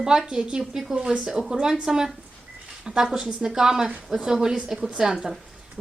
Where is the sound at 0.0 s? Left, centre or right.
Centre.